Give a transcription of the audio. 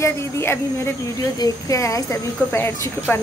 दीदी अभी मेरे वीडियो देखते हैं, सभी को पैर छू के।